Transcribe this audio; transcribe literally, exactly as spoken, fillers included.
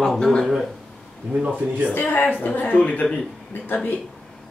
Right? You mean not finish yet? Still have, still have. Still little bit. Little bit.